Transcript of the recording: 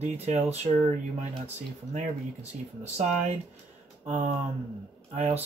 Detail, sure, you might not see it from there, but you can see it from the side. I also